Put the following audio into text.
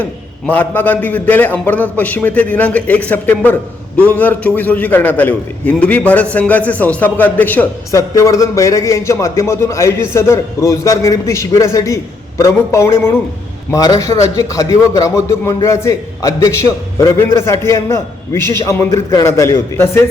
महात्मा गांधी विद्यालय, अंबरनाथ पश्चिम येथे दिनांक 1 सप्टेंबर 2024 रोजी करण्यात आले होते. हिंदवी भारत संघाचे संस्थापक अध्यक्ष सत्यवर्धन बैरागी यांच्या माध्यमातून आयोजित सदर रोजगार निर्मिती शिबिरासाठी प्रमुख पाहुणे म्हणून महाराष्ट्र राज्य खादी व ग्रामोद्योग मंडळाचे अध्यक्ष रवींद्र साठे यांना विशेष आमंत्रित करण्यात आले होते. तसेच.